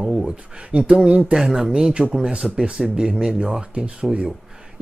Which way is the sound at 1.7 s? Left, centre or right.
Centre.